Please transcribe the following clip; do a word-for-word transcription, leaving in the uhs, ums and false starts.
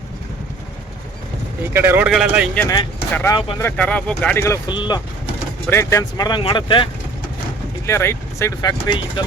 ಈ ಕಡೆ ರೋಡ್ಗಳೆಲ್ಲ ಹಿಂಗೇನೆ, ಖರಾಬ್ ಅಂದರೆ ಖರಾಬು. ಗಾಡಿಗಳು full break dance ಮಾಡ್ದಂಗೆ ಮಾಡುತ್ತೆ. ಇಲ್ಲೇ right side factory ಇದೆಲ್ಲ.